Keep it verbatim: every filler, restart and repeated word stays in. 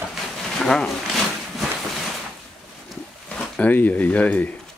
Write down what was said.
Ah. Eieiei.